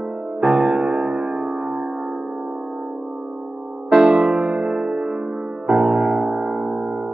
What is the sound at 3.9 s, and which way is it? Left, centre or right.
Music, centre.